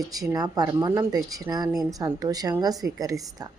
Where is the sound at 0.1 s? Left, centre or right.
Centre.